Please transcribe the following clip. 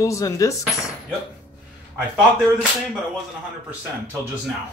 And discs? Yep. I thought they were the same, but I wasn't 100% until just now.